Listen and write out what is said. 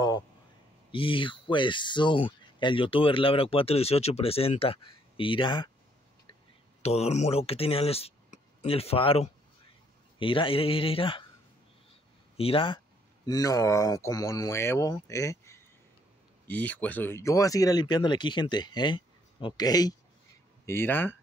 Hijo de su. El youtuber Labra 418 presenta. Mira. Todo el muro que tenía el faro. Mira, mira, mira, mira. Mira. No, como nuevo, ¿eh? Hijo de su. Yo voy a seguir limpiándole aquí, gente, ¿eh? Ok. Mira.